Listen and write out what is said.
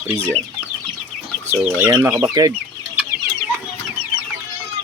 Frizzle. So ayan mga kabakyard.